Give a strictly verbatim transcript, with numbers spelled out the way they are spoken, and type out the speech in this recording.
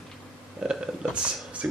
Uh, let's see.